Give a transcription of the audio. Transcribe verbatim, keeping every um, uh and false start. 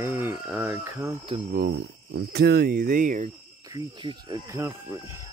They are comfortable. I'm telling you, they are creatures of comfort.